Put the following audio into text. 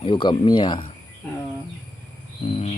อยู่กับเมีย เออ